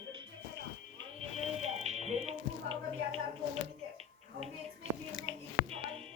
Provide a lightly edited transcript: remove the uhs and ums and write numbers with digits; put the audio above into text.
Örümcek Adam. Aynen öyle. Venom buralarda bir yerlerde olabilir. Kavga etmek yerine ekip halinde.